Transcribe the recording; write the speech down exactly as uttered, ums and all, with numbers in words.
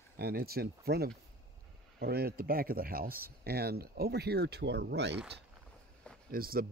And it's in front of, or at the back of the house. And over here to our right is the